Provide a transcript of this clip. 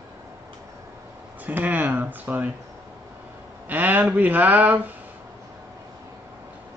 Damn, that's funny. And we have